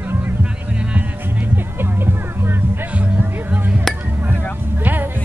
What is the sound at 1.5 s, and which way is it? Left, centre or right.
Music, right.